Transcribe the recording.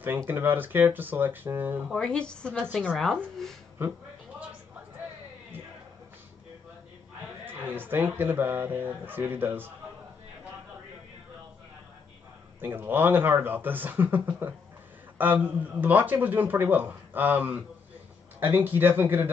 Thinking about his character selection. Or he's just messing around. He's thinking about it. Let's see what he does. Thinking long and hard about this. The Mockchamp was doing pretty well. I think he definitely could have